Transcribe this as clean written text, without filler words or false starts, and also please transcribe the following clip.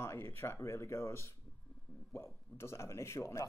Of your track really goes, well, doesn't have an issue on it.